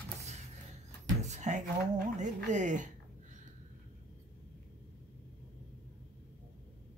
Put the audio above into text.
Just hang on in there.